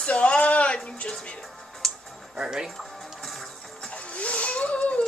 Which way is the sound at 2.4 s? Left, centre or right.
Centre.